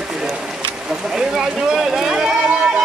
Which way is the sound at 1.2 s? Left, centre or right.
Centre.